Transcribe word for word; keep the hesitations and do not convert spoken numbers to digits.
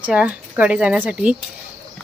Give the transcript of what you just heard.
कडे जाण्यासाठी.